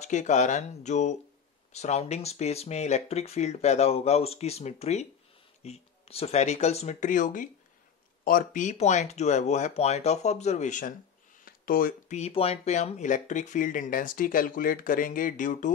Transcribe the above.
के कारण जो सराउंडिंग स्पेस में इलेक्ट्रिक फील्ड पैदा होगा उसकी symmetry spherical symmetry होगी, और P point जो है वो है point of observation. तो P point पे हम electric field intensity calculate करेंगे ड्यू टू।